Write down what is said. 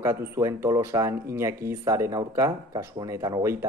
Jokatu zuen Tolosan Iñaki Izaren aurka, kasu honetan hogeita.